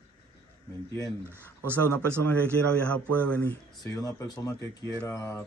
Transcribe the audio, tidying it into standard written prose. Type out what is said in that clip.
¿Me entiendes? O sea, una persona que quiera viajar puede venir. Si una persona que quiera.